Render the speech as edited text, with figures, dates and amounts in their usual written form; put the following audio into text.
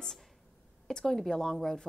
It's going to be a long road.